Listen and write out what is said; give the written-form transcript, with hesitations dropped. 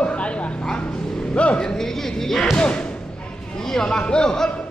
ซ้ายดีกว่า เร็วทียี่ทียี่ ทียี่ก่อนมาเร็ว